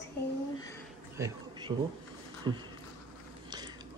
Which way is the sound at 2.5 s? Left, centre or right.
Centre.